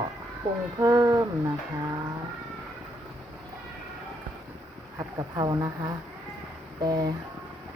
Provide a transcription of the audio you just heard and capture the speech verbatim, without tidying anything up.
ปรุงเพิ่มนะคะ ผัดกะเพรานะคะ แต่